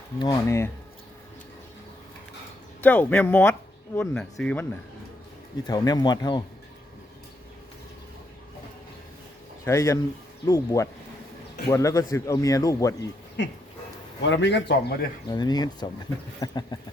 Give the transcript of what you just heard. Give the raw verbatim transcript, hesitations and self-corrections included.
ง้อแน่ เจ้าแม่มอดว่นน่ะซื้อมันน่ะ อีเถาแม่มอดเฮา ใช้ยันลูกบวช บวชแล้วก็สึกเอาเมียลูกบวชอีก วันเรามีเงินสอมมาดิ เราจะมีเงินสม